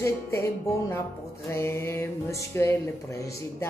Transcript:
J'étais bon à portrait, monsieur le président.